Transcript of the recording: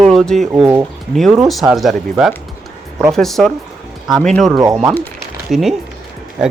Neurology ও neuro surgery বিভাগ, professor Aminur Rahman, তিনি।